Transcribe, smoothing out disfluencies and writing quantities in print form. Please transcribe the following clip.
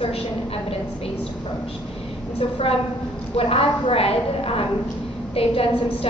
Assertion evidence-based approach. And so from what I've read, they've done some studies.